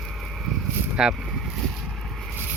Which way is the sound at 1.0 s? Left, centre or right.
Centre.